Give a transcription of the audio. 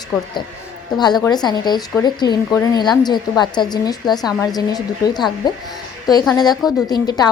করতে। তো ভালো করে স্যানিটাইজ করে ক্লিন করে নিলাম, যেহেতু বাচ্চার জিনিস প্লাস আমার জিনিস দুটোই থাকবে। তো এখানে দেখো দু তিনটে।